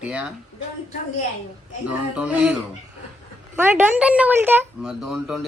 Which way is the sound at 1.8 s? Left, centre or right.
Centre.